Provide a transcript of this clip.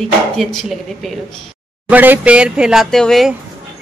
कितनी अच्छी लग रही है पेड़ों की। बड़े पैर फैलाते हुए।